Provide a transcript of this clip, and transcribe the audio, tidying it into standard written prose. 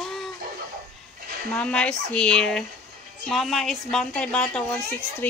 Mama is here. Mama is Bantay Bata 163.